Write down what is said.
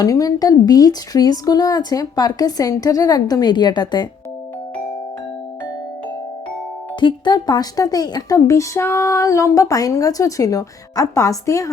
Monumental beach ট্রিজগুলো আছে পার্কের সেন্টারের একদম এরিয়াটাতে। ঠিক তার পাশটাতেই একটা বিশাল লম্বা পাইন গাছও ছিল, আর পাশ দিয়ে।